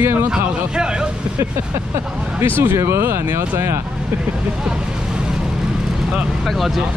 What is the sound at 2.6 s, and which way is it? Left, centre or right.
Speech, right.